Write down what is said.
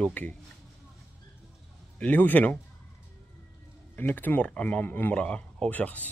سلوكي اللي هو شنو؟ انك تمر امام امرأة أو شخص.